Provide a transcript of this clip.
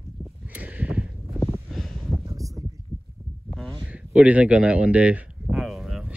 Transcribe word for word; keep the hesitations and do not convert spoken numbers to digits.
I was sleepy. Huh? What do you think on that one, Dave? I don't know.